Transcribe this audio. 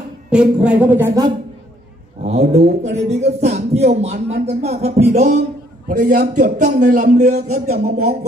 เป็นใครครับอาจารย์ครับ เอาดูกันดีๆก็สามเที่ยวมันกันมากครับพี่น้องพยายามจดจ้องในลำเรือครับอย่ามามอง